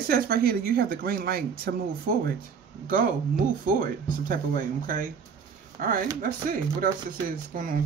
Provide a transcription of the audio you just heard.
It says right here that you have the green light to move forward. Go, move forward some type of way, okay? All right, let's see what else this is going on.